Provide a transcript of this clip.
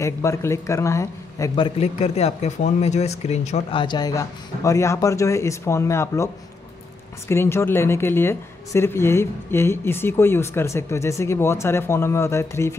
एक बार क्लिक करना है। एक बार क्लिक करते आपके फ़ोन में जो है स्क्रीनशॉट आ जाएगा। और यहाँ पर जो है इस फ़ोन में आप लोग स्क्रीनशॉट लेने के लिए सिर्फ यही इसी को यूज़ कर सकते हो। जैसे कि बहुत सारे फ़ोनों में होता है 3।